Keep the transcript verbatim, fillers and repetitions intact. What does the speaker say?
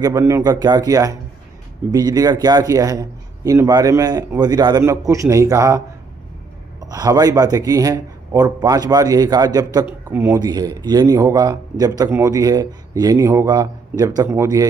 बनने उनका क्या किया है, बिजली का क्या किया है, इन बारे में वज़ीर आज़म ने कुछ नहीं कहा, हवाई बातें की हैं और पांच बार यही कहा, जब तक मोदी है ये नहीं होगा, जब तक मोदी है ये नहीं होगा, जब तक मोदी है।